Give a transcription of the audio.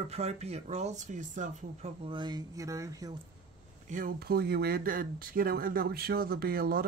Appropriate roles for yourself will probably, you know, he'll pull you in, and, you know, and I'm sure there'll be a lot.